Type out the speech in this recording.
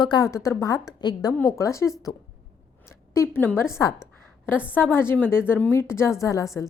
काय होतं तर भात एकदम मोकळा शिजतो. टीप नंबर 7, रस्सा भाजीमध्ये जर मीठ जास्त झालं असेल.